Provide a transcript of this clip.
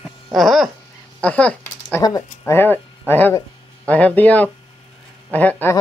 Uh-huh. Uh-huh. I have it. I have it. I have it. I have the L. I have.